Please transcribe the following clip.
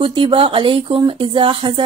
कुतिबा अलैकुम इज़ा।